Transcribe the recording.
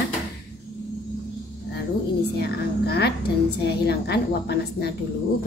Lalu ini saya angkat dan saya hilangkan uap panasnya dulu.